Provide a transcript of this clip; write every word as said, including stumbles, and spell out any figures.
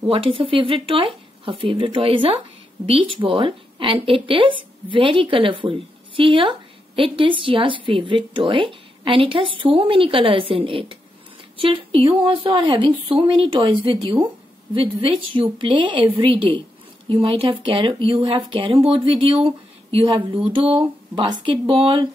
What is her favorite toy? Her favorite toy is a beach ball and it is very colorful. See here, it is Chia's favorite toy and it has so many colors in it. Children, you also are having so many toys with you with which you play every day. You might have carom, you have carom board with you, you have ludo, basketball.